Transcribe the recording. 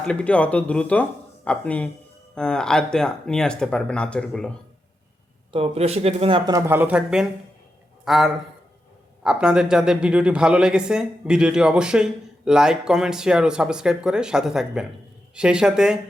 পিঠে অত দ্রুত আপনি আয়ত্তে নিয়ে আসতে পারবেন আঁচড়গুলো। তো প্রিয় শিক্ষার্থী বন্ধু, আপনারা ভালো থাকবেন। আর আপনাদের যাদের ভিডিওটি ভালো লেগেছে, ভিডিওটি অবশ্যই like, comment, share ও সাবস্ক্রাইব করে সাথে থাকবেন। সেই সাথে।